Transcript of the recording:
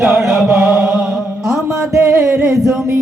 দাঁড়াবা। আমাদের জমি।